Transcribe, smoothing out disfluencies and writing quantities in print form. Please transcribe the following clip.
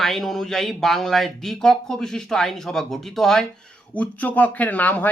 আইন অনুযায়ী বাংলায় দ্বিকক্ষ বিশিষ্ট আইনসভা গঠিত হয়। উচ্চকক্ষের নাম হয়